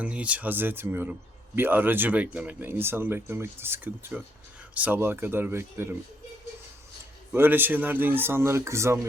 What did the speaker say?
Hiç haz etmiyorum. Bir aracı beklemekten, insanı beklemekte sıkıntı yok. Sabaha kadar beklerim. Böyle şeylerde insanlara kızamıyorum.